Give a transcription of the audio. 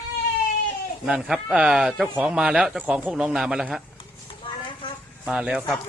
นั่นครับเจ้าของมาแล้วเจ้าของโคกหนองนามาแล้วฮะ มาแล้วครับ มาแล้วครับ